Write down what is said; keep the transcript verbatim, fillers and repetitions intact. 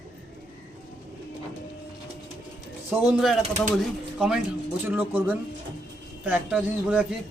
So বন্ধুরা, একটা কথা বলি, কমেন্ট প্রচুর লোক করবেন, তা একটা জিনিস বলে রাখি।